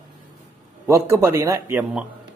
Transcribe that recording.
Work பார்த்தீங்கன்னா எம்மா.